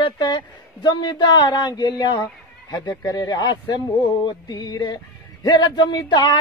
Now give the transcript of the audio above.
ते जमींदारां गेल्या हद कर रहा से मोदी रे, हेरे जमींदार।